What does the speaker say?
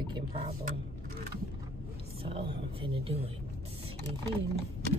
Problem. So I'm finna do it. You feel me?